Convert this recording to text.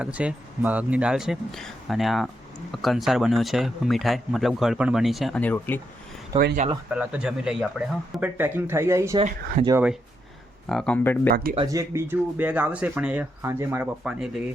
છે, મગની દાળ છે અને આ કંસાર બન્યો છે, મીઠાઈ મતલબ ગળ પણ બની છે અને રોટલી. તો કંઈ નહીં, ચાલો પહેલાં તો જમી લઈએ આપણે. હા, કમ્પ્લીટ પેકિંગ થઈ ગઈ છે. જો ભાઈ, કમ્પ્લીટ. બાકી હજી એક બીજું બેગ આવશે, પણ એ સાંજે મારા પપ્પાને લઈ.